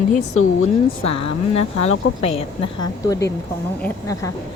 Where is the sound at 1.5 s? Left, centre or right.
Left.